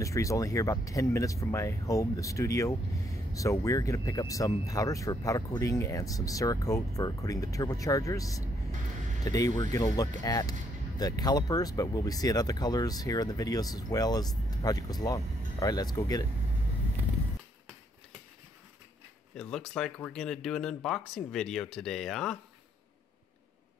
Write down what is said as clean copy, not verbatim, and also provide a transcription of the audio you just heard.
Industries, only here about 10 minutes from my home, the studio. So we're going to pick up some powders for powder coating and some Cerakote for coating the turbochargers. Today we're going to look at the calipers, but we'll be seeing other colors here in the videos as well as the project goes along. All right, let's go get it. It looks like we're going to do an unboxing video today, huh?